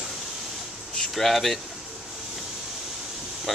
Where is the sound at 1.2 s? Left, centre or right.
Centre.